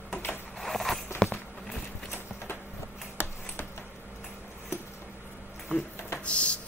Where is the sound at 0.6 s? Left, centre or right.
Centre.